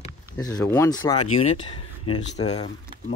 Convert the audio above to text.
This is a one-slide unit. It is the